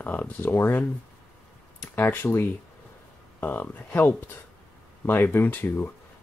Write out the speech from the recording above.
of Zorin actually helped my Ubuntu.